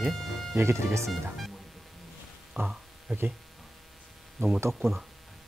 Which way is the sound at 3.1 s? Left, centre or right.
Right.